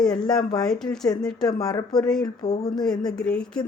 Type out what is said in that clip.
എല്ലാം വയറ്റിൽ ചെന്നിട്ട് മറപ്പുരയിൽ പോകുന്നു എന്ന് ഗ്രഹിക്കുന്നു.